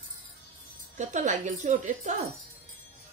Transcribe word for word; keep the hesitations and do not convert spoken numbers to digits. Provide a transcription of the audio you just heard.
कतऽ लागि गेल चोट एतऽ?